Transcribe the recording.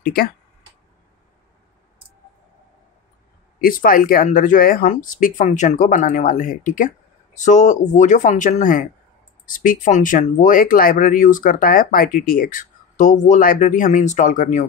ठीक है। इस फाइल के अंदर जो है हम स्पीक फंक्शन को बनाने वाले हैं, ठीक है। सो वो जो फंक्शन है स्पीक फंक्शन, वो एक लाइब्रेरी यूज़ करता है PyTTX, तो वो लाइब्रेरी हमें इंस्टॉल करनी होगी।